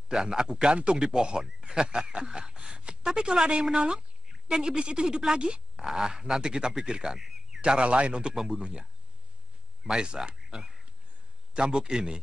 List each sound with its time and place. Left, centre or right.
0.1 s speech: right
4.3 s speech: right
5.8 s speech: centre
7.2 s a sound: centre
7.6 s speech: right
8.4 s speech: centre
10.0 s speech: right
10.3 s a sound: centre
11.5 s speech: right